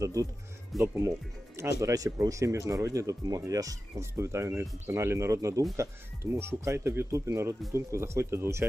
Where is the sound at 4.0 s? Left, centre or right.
Right.